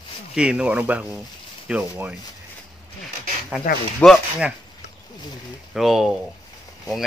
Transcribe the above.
Ki nungokno mbahku. Iki lho wong. Kancaku, Mbok nyah. Yo. Wong.